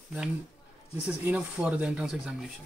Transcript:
Then this is enough for the entrance examination.